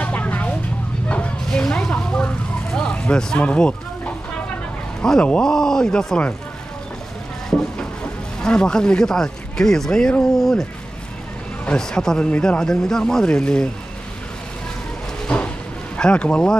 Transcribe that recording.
بس مضبوط. هذا وايد أصلا. أنا باخذ لي قطعه كذي صغيرونه بس حطها في الميدان. عاد الميدان ما أدري اللي حياكم الله.